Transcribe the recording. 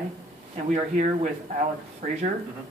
And we are here with Alec Frazier.